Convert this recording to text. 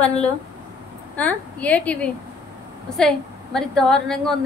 పనులు? ఏటివి? వసే మరి దారుణంగా ఉంది.